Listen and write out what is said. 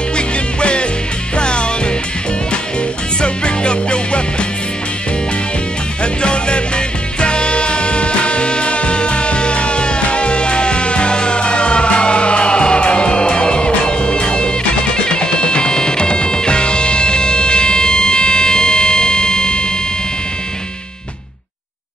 We can wear the crown. So pick up your weapons and don't let me down.